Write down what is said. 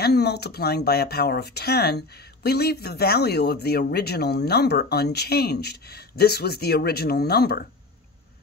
And multiplying by a power of 10, we leave the value of the original number unchanged. This was the original number.